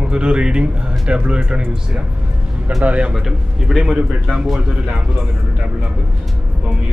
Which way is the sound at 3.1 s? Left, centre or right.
Centre.